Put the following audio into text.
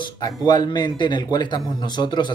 Actualmente en el cual estamos nosotros.